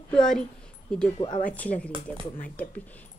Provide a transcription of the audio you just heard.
प्यारी। ये देखो अब अच्छी लग रही है, देखो हमारी टप्पी।